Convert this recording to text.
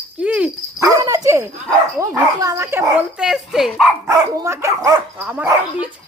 কি কি এনেছে? ও ভুতু আমাকে বলতে এসছে, তোমাকে আমাকেও দিচ্ছে।